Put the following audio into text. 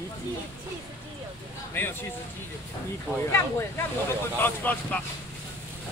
没有70几。一鬼啊！包一包一包。